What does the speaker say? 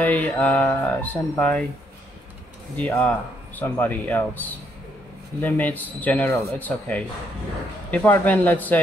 Sent by DR, somebody else. Limits general, it's okay. Department, let's say.